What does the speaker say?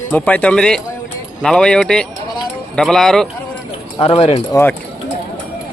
39 41 66 62. Okay.